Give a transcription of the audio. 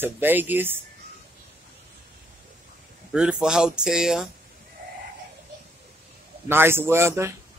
To Vegas. Beautiful hotel. Nice weather.